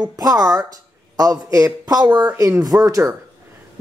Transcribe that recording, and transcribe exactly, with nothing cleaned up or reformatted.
Part of a power inverter.